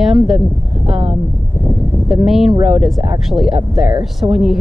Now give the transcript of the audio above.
The main road is actually up there. So when you